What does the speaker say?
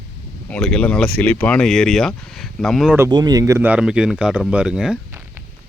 உங்களுக்கு எல்லாம் நல்லா செழிப்பான ஏரியா. நம்மளோட பூமி எங்கேருந்து ஆரம்பிக்குதுன்னு காட்டுறேன் பாருங்க.